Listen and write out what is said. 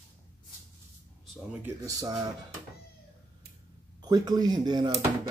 So I'm gonna get this side quickly and then I'll be back.